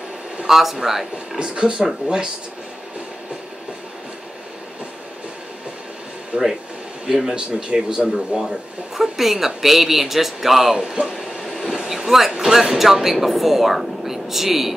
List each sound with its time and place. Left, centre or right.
0.5 s speech: centre
1.4 s speech: right
6.3 s speech: right
7.1 s speech: centre
7.3 s speech: right
8.4 s speech: centre
11.1 s train: centre
12.1 s speech: centre